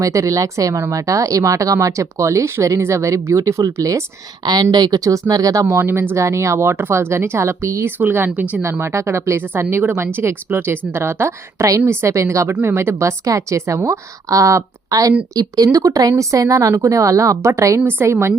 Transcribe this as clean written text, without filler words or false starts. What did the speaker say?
అయితే రిలాక్స్ అయ్యామన్నమాట. ఈ మాటగా మాట చెప్పుకోవాలి, Schwerin is a very beautiful place. And ఇక్కడ చూస్తున్నారు కదా, మాన్యుమెంట్స్ కానీ ఆ వాటర్ ఫాల్స్ కానీ చాలా పీస్ఫుల్గా అనిపించింది అనమాట. అక్కడ ప్లేసెస్ అన్నీ కూడా మంచిగా ఎక్స్ప్లోర్ చేసిన తర్వాత ట్రైన్ మిస్ అయిపోయింది కాబట్టి మేమైతే బస్ క్యాచ్ చేసాము. అండ్ ఎందుకు ట్రైన్ మిస్ అయిందా అని అనుకునే వాళ్ళం. అబ్బా, ట్రైన్ మిస్ అయ్యి మంచి